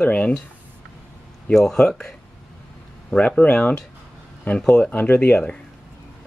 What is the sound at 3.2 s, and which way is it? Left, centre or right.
Speech, centre.